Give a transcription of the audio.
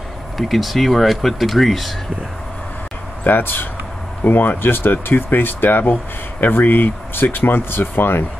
You can see where I put the grease. We want just a toothpaste dabble every 6 months is fine.